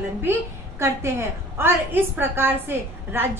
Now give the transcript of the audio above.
भी करते हैं। और इस प्रकार से राज्य।